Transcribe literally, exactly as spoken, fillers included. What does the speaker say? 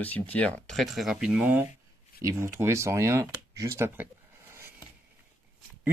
Au cimetière très très rapidement et vous vous retrouvez sans rien juste après.